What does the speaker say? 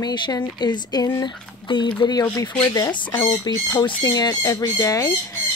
Information is in the video before this. I will be posting it every day.